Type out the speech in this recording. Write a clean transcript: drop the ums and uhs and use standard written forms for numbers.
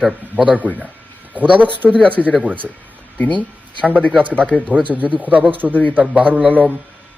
Bother করি না। খোদাবক্স চৌধুরী আজকে যেটা করেছে, তিনি সাংবাদিকরা আজকে তাকে ধরেছে। যদি খোদাবক্স চৌধুরী, তার বাহারুল আলম,